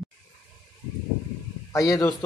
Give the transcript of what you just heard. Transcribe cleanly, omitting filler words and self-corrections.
आइए दोस्तों।